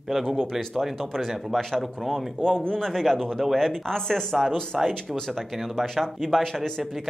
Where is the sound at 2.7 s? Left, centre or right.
Centre.